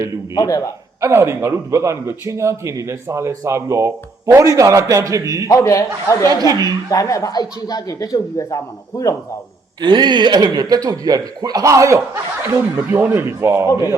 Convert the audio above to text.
လူတွေ ဟုတ်တယ်ဗျ။ အဲ့ဒါတွေငါတို့ဒီဘက်ကနေပြီးချင်းချမ်းခင်တွေလဲစားလဲစားပြီးတော့ဘောဒီဒါနာတန်ဖြစ်ပြီ။ ဟုတ်တယ်ဟုတ်တယ် တန်ဖြစ်ပြီ။ ဒါပေမဲ့အဘအဲ့ချင်းချကင်တက်ချုပ်ကြီးပဲစားမှာနော်ခွေးတော်မစားဘူး။ အေးအဲ့လိုမျိုးတက်ချုပ်ကြီးကဒီခွေးအာရောအဲ့လိုမပြောနဲ့လေကွာ။ ဟုတ်တယ်။